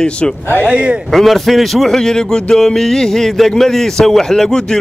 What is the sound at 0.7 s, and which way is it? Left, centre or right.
Speech, right.